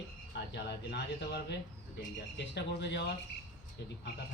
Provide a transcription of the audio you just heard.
আর যারা না যেতে পারবে ডেঞ্জার, চেষ্টা করবে যাওয়ার, যদি ফাঁকা।